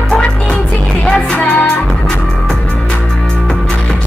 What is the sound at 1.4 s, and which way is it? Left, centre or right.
Music, left.